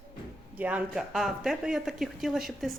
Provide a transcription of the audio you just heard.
Діанка, а в тебе я так і хотіла, щоб ти